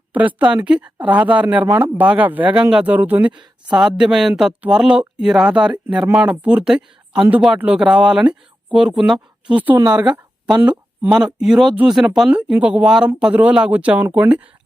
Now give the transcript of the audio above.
ప్రస్తుతానికి రహదారి నిర్మాణం బాగా వేగంగా జరుగుతుంది. సాధ్యమైనంత త్వరలో ఈ రహదారి నిర్మాణం పూర్తయి అందుబాటులోకి రావాలని కోరుకుందాం. చూస్తూ ఉన్నారుగా పనులు. మనం ఈరోజు చూసిన పనులు ఇంకొక వారం 10 రోజులు వచ్చామనుకోండి.